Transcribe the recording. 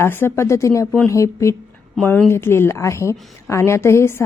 अशा पद्धतीने आपण हे पीठ मळून घेतलेलं आहे आणि आता हे.